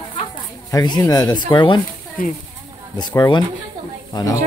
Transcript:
Have you seen the square one? The square one? Oh no.